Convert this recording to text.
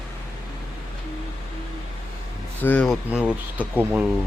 Це от ми от в такому.